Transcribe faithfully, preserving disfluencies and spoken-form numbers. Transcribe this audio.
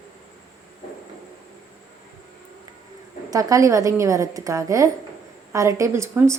தக்காளி வதங்கி வரத்துக்காக அரை டேபிள் ஸ்பூன்.